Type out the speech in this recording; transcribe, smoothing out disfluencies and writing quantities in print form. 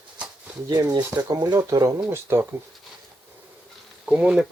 Ємність акумулятора, ну, ось так. Кому не